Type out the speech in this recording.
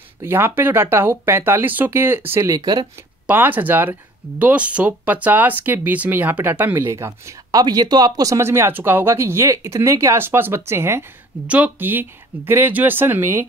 तो यहाँ पे जो डाटा हो 4500 के से लेकर 5250 के बीच में यहाँ पे डाटा मिलेगा। अब ये तो आपको समझ में आ चुका होगा कि ये इतने के आसपास बच्चे हैं जो कि ग्रेजुएशन में।